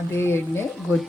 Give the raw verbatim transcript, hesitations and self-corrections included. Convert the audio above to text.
ಅದೇ ಎಣ್ಣೆ ಗೊಜ್ಜು.